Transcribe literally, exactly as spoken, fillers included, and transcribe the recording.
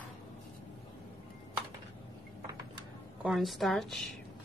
Cornstarch.